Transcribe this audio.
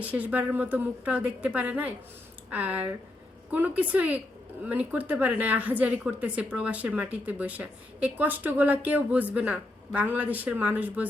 শেষবারের মতো মুখটাও দেখতে পারে নাই, আর কোনো কিছুই মানে করতে পারে না, আহাজারি করতেছে প্রবাসের মাটিতে বসে। এই কষ্টগুলা কেউ বুঝবে না, বাংলাদেশের মানুষ বুঝবে।